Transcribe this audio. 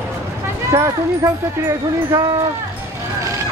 자, 손인사 부탁드려요. 손인사.